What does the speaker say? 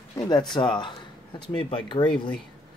I think that's made by Gravely.